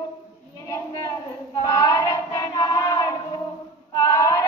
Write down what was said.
எங்கள் பாரத நாடு.